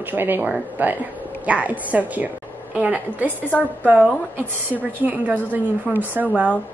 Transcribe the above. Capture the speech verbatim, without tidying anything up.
Which way they were, but yeah, it's so cute. And this is our bow. It's super cute and goes with the uniform so well.